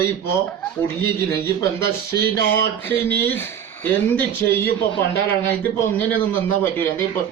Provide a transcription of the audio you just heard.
ഇപ്പോ കുടുങ്ങിയിരിക്കുന്നു. ഇപ്പൊ എന്താ സീനോട്ടിനീസ് എന്ത് ചെയ്യും ഇപ്പൊ പണ്ടാലാണ്. ഇതിപ്പോ ഇങ്ങനെയൊന്നും നിന്നാ പറ്റൂല. എന്താ ഇപ്പൊ?